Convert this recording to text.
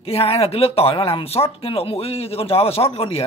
Cái hai là cái nước tỏi nó làm sót cái lỗ mũi cái con chó và sót cái con đỉa.